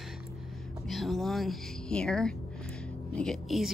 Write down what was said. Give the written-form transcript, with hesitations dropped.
Go along here, make it easier.